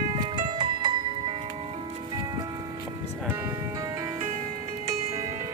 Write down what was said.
ស្អាតណាស់។